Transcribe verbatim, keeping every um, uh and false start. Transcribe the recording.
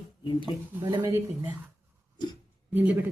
ఇంట్లో బల మీద తిప్పిందా? దీంట్లో పెట్టి.